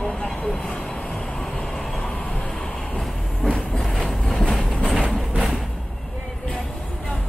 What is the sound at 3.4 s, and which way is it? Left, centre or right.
Vehicle, centre.